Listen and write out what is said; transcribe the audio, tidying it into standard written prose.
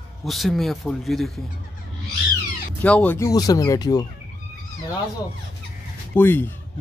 गुस्से में है फुल। ये देखें क्या हुआ, क्यों गुस्से में बैठी हो? नाराज हो? उई।